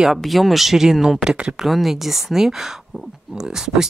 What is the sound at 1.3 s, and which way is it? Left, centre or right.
Speech, right.